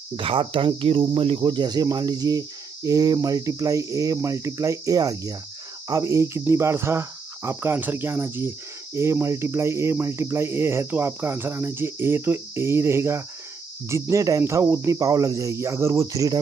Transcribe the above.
घातांक के रूप में लिखो। जैसे मान लीजिए a multiply a multiply a आ गया, अब ए कितनी बार था, आपका आंसर क्या आना चाहिए, a multiply a multiply a है तो आपका आंसर आना चाहिए ए तो ए ही रहेगा, जितने टाइम था उतनी पावर लग जाएगी। अगर वो 3 टाइम।